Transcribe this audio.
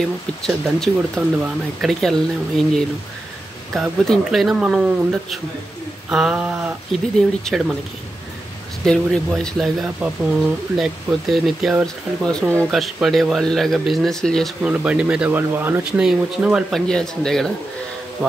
ఏమో పిచ్చ దంచి కొడుతుంది వాన, ఎక్కడికి వెళ్ళలేము, ఏం చేయలేము. కాకపోతే ఇంట్లో అయినా మనం ఉండొచ్చు. ఇది దేవుడిచ్చాడు మనకి. డెలివరీ బాయ్స్ లాగా పాపం, లేకపోతే నిత్యావసరాల కోసం కష్టపడే వాళ్ళలాగా బిజినెస్లు చేసుకున్న బండి మీద వాళ్ళు వాన వచ్చినా ఏమొచ్చినా వాళ్ళు పని చేయాల్సిందే కదా.